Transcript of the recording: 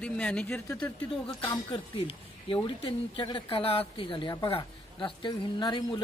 मॅनेजरचं तर ती दोघं काम करतील एवढी त्यांच्याकडे कला आज ती झाली. बघा, रस्त्यावर हिंडणारी मुलं.